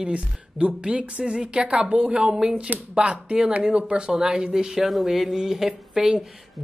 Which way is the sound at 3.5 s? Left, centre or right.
Right.